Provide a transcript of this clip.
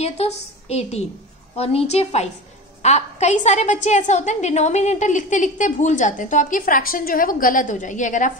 ये तो 18 और नीचे 5। आप कई सारे बच्चे ऐसा होते हैं डिनोमिनेटर लिखते लिखते भूल जाते हैं, तो आपकी फ्रैक्शन जो है वो गलत हो जाएगी अगर आप।